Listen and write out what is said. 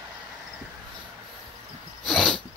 (no speech)